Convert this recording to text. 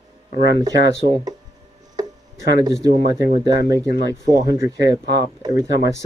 Around the castle. Kind of just doing my thing with that, making like 400k a pop every time I